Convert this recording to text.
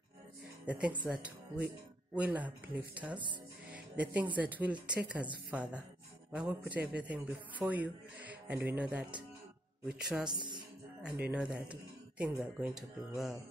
the things that will uplift us, the things that will take us further. But we put everything before you, and we know that we trust and we know that things are going to be well.